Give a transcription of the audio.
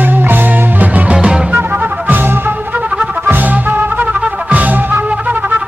(no speech)